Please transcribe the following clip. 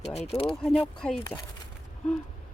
이 아이도 환엽 카이저.